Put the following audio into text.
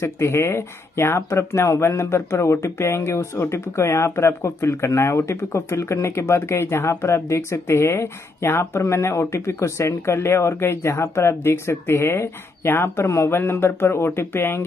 सकते हैं यहाँ पर अपने मोबाइल नंबर पर OTP आएंगे, उस OTP को यहाँ पर आपको फिल करना है। OTP को फिल करने के बाद गाइस जहाँ पर आप देख सकते हैं यहाँ पर मैंने OTP को सेंड कर लिया। और गाइस जहाँ पर आप देख सकते हैं यहाँ पर मोबाइल नंबर पर OTP आएंगे।